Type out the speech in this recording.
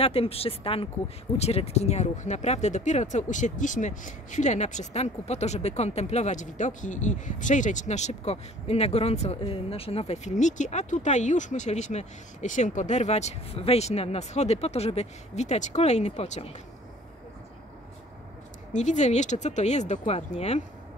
Na tym przystanku Łódź Retkinia Ruch. Naprawdę dopiero co usiedliśmy chwilę na przystanku po to, żeby kontemplować widoki i przejrzeć na szybko, na gorąco nasze nowe filmiki, a tutaj już musieliśmy się poderwać, wejść na schody po to, żeby witać kolejny pociąg. Nie widzę jeszcze, co to jest dokładnie.